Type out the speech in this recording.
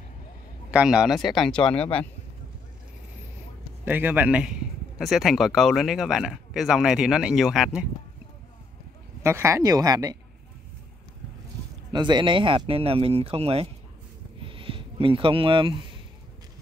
Càng nở nó sẽ càng tròn các bạn. Đây các bạn này, nó sẽ thành quả cầu luôn đấy các bạn ạ. Cái dòng này thì nó lại nhiều hạt nhé. Nó khá nhiều hạt đấy. Nó dễ lấy hạt nên là mình không ấy. Mình không.